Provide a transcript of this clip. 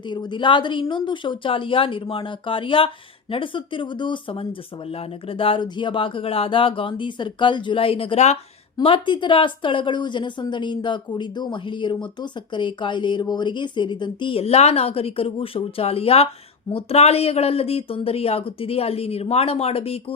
ಇರುವುದಿಲ್ಲ. ಆದರೆ ಇನ್ನೊಂದು ಶೌಚಾಲಯ ನಿರ್ಮಾಣ ಕಾರ್ಯ ನಡೆಸುತ್ತಿರುವುದು ಸಮಂಜಸವಲ್ಲ. ನಗರದ ಹೃದಯ ಭಾಗಗಳಾದ ಗಾಂಧಿ ಸರ್ಕಲ್, ಜುಲೈ ನಗರ ಮತ್ತಿತರ ಸ್ಥಳಗಳು ಜನಸಂದಣಿಯಿಂದ ಕೂಡಿದ್ದು, ಮಹಿಳೆಯರು ಮತ್ತು ಸಕ್ಕರೆ ಕಾಯಿಲೆ ಇರುವವರಿಗೆ ಸೇರಿದಂತೆ ಎಲ್ಲಾ ನಾಗರಿಕರಿಗೂ ಶೌಚಾಲಯ, ಮೂತ್ರಾಲಯಗಳಲ್ಲದೆ ತೊಂದರೆಯಾಗುತ್ತಿದೆ. ಅಲ್ಲಿ ನಿರ್ಮಾಣ ಮಾಡಬೇಕು.